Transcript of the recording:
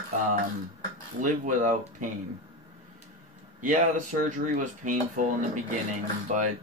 Live without pain. Yeah, the surgery was painful in the beginning, but